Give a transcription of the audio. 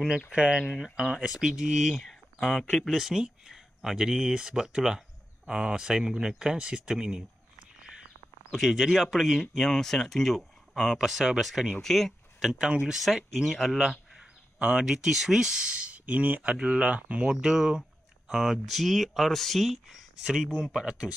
Gunakan SPD clipless ni. Jadi sebab itulah saya menggunakan sistem ini. Okey, jadi apa lagi yang saya nak tunjuk pasal basikal ni? Okey, tentang wheelset, ini adalah DT Swiss. Ini adalah model GRC 1400.